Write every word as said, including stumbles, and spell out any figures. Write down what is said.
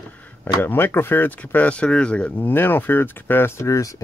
I got microfarads capacitors, I got nanofarads capacitors,